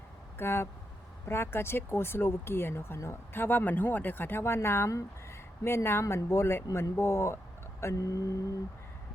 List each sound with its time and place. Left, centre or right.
0.3 s speech: left